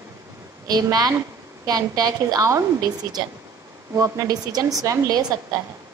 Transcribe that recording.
A man can take his own decision. वो अपना decision स्वयं ले सकता है।